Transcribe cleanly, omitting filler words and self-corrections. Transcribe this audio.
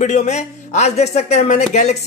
Video में। आज देख सकते हैं मैंने गैलेक्सी।